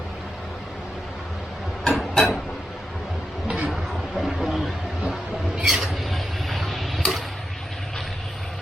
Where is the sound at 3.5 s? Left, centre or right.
Centre.